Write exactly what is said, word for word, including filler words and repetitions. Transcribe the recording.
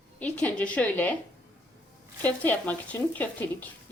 İlk önce şöyle köfte yapmak için köftelik.